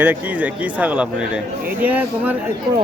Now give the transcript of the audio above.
এটা কি কি ছাগল আপনার এটা? এটা তোমার।